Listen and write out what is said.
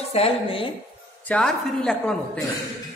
Cell में 4 free electron होते हैं।